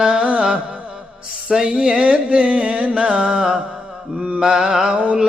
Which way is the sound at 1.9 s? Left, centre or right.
Right.